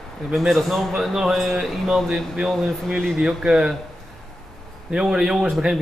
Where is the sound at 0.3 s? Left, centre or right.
Centre.